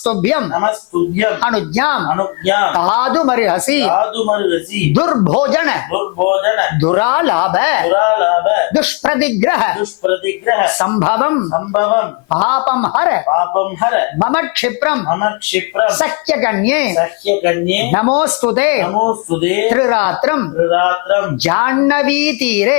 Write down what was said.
நமஸ்துப்யம். நமஸ்துப்யம். அனுஜ்ஞாம். அனுக்ஞாம். தாதுமர்ஹசி. தாதுமர்ஹசி. துர்போஜன. துர்போஜன. துராலாப. துராலாப. துஷ்பிரதிகிரக. துஷ்பிரதிகிரக. சம்பவம். சம்பவம். பாபம் ஹர. பாபம் ஹர. மம க்ஷிப்ரம். மம க்ஷிப்ரம். சஹ்யகன்யே. சஹ்யகன்யே. நமோஸ்துதே. நமோஸ்துதே. திரிராத்திரம். திரிராத்திரம். ஜாஹ்னவீ தீரே.